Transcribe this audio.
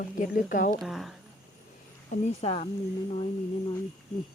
เจ็ดหรือเก้า อันนี้สาม นี่น้อยๆ นี่น้อยๆ นี่